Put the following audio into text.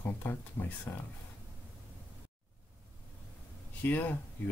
Contact myself. Here you